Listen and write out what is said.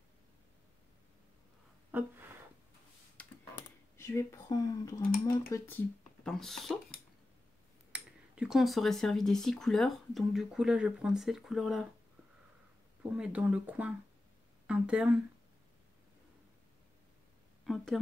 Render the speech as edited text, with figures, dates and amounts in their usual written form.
Hop. Je vais prendre mon petit pinceau. Du coup, on serait servi des 6 couleurs. Donc du coup, là, je vais prendre cette couleur-là pour mettre dans le coin interne.